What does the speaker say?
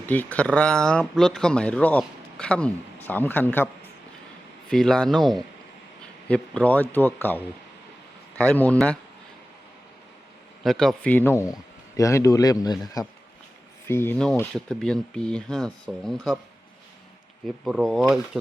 ดีครับรถเข้าใหม่รอบค่ำสามคันครับ ฟีลาโน่ F100ตัวเก่า ท้ายมุนนะ แล้วก็ฟีโน่เดี๋ยวให้ดูเล่มเลยนะครับ ฟีโน่จดทะเบียนปี 52 ครับ F100จด